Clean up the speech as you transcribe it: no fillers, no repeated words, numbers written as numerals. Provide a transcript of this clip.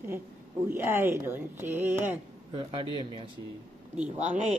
为爱伦学院。好，啊，你的名是？李黄。